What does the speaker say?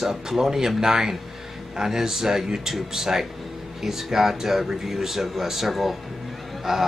Polonium 9 on his YouTube site. He's got reviews of several.